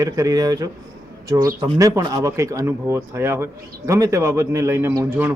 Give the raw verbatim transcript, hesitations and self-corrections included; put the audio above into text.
કરી રહ્યો છું. જો તમને પણ આવા કંઈક અનુભવો થયા હોય, ગમે તે બાબતને લઈને મૂંઝવણ.